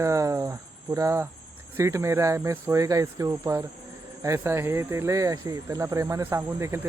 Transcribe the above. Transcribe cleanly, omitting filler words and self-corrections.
पुरा सीट मेरा है, मैं सोएगा इसके ऊपर, ऐसा हे ते लय अशी त्यांना प्रेमाने सांगून देखील ते.